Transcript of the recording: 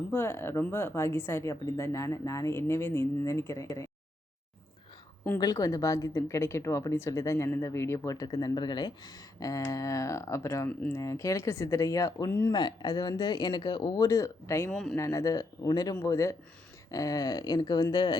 ரொம்ப ரொம்ப பாக்கியசாலி அப்படின்னு தான் நான் என்னவே நினைக்கிறேன். உங்களுக்கு அந்த பாக்கியம் கிடைக்கட்டும் அப்படின்னு சொல்லி தான் நான் இந்த வீடியோ போட்டிருக்கேன் நண்பர்களே. அப்புறம் கேளக்கியர் சித்தரையா உண்மை அது வந்து எனக்கு ஒவ்வொரு டைமும் நான் அதை உணரும்போது எனக்கு வந்து.